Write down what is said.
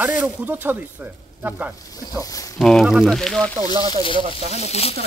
아래로 고저차도 있어요. 약간. 그쵸? 올라갔다 그렇네. 내려왔다 올라갔다 내려갔다 하는 고저차가.